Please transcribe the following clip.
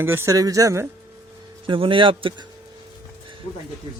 Gösterebileceğim mi? Şimdi bunu yaptık. Buradan getiriyoruz.